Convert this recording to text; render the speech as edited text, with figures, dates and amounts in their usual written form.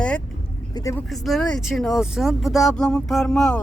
Evet. Bir de bu kızları için olsun. Bu da ablamın parmağı olsun.